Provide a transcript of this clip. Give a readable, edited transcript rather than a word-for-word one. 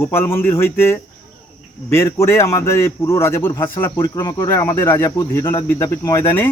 গোপাল মন্দির হইতে বের করে আমাদের এই পুরো রাজাপুর ভাতশালা পরিক্রমা করে আমাদের রাজাপুর ধীরেন্দ্রনাথ বিদ্যাপীঠ ময়দানে।